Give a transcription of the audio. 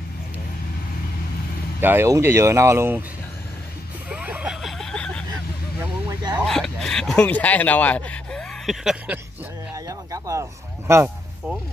Trời, uống cho vừa no luôn. Dám uống mấy trái? Uống trái đâu à? Ai dám ăn cắp không? Uống.